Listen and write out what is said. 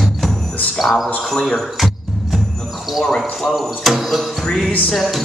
The sky was clear. The quarry closed. The precept.